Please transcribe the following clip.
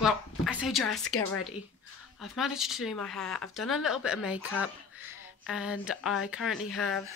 Well, I say dress, get ready. I've managed to do my hair, I've done a little bit of makeup, and I currently have